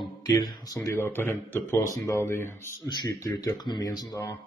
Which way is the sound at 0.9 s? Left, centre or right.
Left.